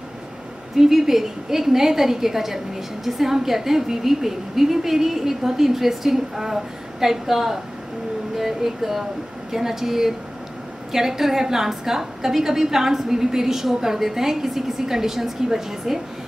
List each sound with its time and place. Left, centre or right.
0.7 s a woman's voice: centre